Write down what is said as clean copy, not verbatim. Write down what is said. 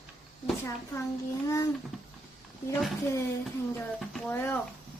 이 자판기는 이렇게 생겼고요.